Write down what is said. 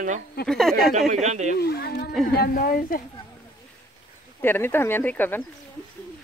No, está muy grande ya. Ya no dice. Tiernitos también ricos, ¿verdad?